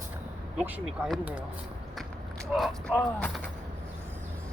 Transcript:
욕심이 과했네요.